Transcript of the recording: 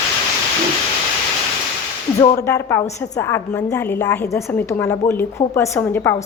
जोरदार पावसाचं आगमन झालेलं आहे. जसं मी तुम्हाला बोलली, खूप असं म्हणजे पाऊस.